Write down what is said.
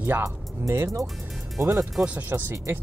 Ja, meer nog. Hoewel het Corsa chassis echt